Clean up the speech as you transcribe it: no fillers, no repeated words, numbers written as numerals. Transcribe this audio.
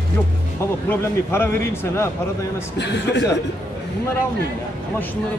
Yok baba, problem değil. Para vereyim sana ha. Paradan yana sıkıntımız yok da. Bunları almayayım ya. Ama şunlara.